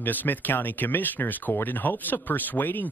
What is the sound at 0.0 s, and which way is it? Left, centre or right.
Speech, left.